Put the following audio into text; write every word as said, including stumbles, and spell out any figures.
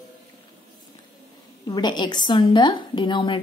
ഇവിടെ എക്സ് ഉണ്ട്, ഡിനോമിനേറ്റർ.